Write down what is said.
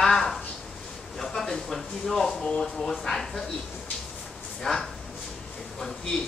าพ แล้วก็เป็นคนที่โลภโมโทสันซะอีก นะ เป็นคนที่